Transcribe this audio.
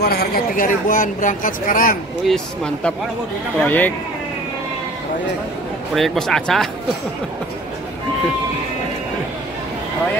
Harga 3 ribuan berangkat sekarang. Wis, mantap. Proyek. Proyek Bos Aca.